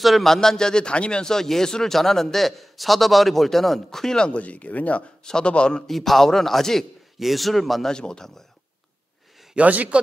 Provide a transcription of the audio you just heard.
만난 자들이 다니면서 예수를 전하는데 사도 바울이 볼 때는 큰일 난 거지 이게. 왜냐? 사도 바울은, 이 바울은 아직 예수를 만나지 못한 거예요. 여지껏.